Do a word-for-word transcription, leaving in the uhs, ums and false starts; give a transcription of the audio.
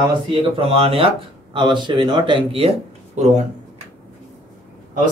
නවසීයක ප්‍රමාණයක් අවශ්‍ය වෙනවා ටැංකිය පුරවන්න.